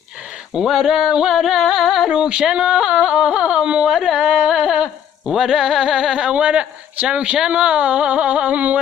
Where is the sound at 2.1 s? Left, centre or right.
Right.